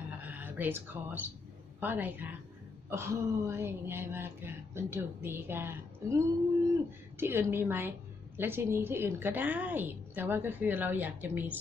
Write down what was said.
Race Course เพราะอะไรคะ โอ้ยง่ายมากค่ะ มันถูกดีค่ะ ที่อื่นมีไหม และทีนี้ที่อื่นก็ได้ แต่ว่าก็คือเราอยากจะมี